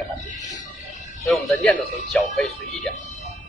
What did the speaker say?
好。所以我们在练的时候，脚可以随意点。